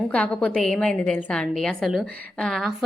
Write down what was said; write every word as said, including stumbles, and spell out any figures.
కాకపోతే ఏమైంది తెలుసా అండి, అసలు ఆఫర్.